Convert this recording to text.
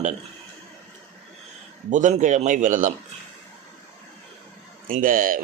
புதன்கிழமை விரதம். இந்த